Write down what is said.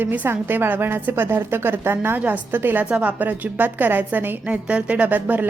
मी सांगते, वाळवणाचे पदार्थ करताना जास्त तेलाचा वापर अजिबात करायचा नाही, नाहीतर ते डब्यात भरल्या.